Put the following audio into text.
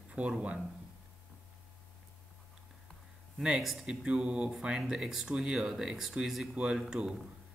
4 1. Next, if you find the x2 here, the x2 is equal to